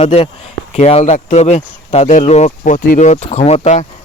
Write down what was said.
আমাদের খেয়াল রাখতে হবে তাদের রোগ প্রতিরোধ ক্ষমতা।